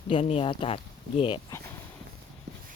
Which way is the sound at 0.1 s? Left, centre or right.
Left.